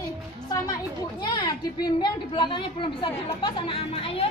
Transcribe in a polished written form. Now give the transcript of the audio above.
Sama ibunya dibimbing di belakangnya belum bisa dilepas anak-anak, ayo.